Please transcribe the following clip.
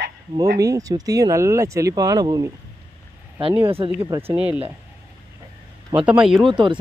பூமி சுற்றியும் நல்ல செழிப்பான பூமி, தண்ணி வசதிக்கு பிரச்சனையே இல்லை. மொத்தமாக 21.